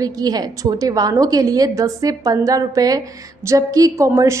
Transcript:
की है। छोटे वाहनों के लिए 10 से 15 रुपए, जबकि कॉमर्शियल।